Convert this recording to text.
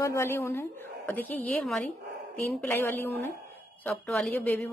वाली ऊन है। और देखिए ये हमारी 3 पिलाई वाली ऊन है, सॉफ्ट वाली जो बेबी।